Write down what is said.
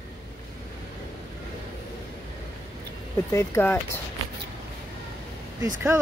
But they've got these colors.